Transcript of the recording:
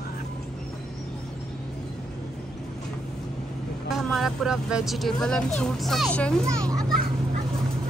हमारा पूरा vegetable and fruit section.